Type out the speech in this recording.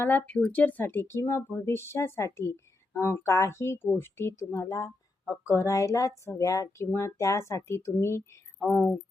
मला फ्युचरसाठी किंवा भविष्यासाठी काही गोष्टी तुम्हाला करायलाच हव्या किंवा त्यासाठी तुम्ही.